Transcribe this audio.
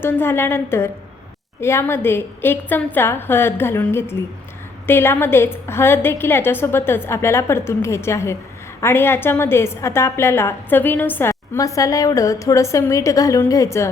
झाल्यानंतर यामध्ये 1 चमचा हळद घालून घेतली. तेलामध्येच हळद देखील याच्यासोबतच आपल्याला परतून घ्यायची आहे आणि याच्यामध्येच आता आपल्याला चवीनुसार मसाला एवढं थोडंसं मीठ घालून घ्यायचं.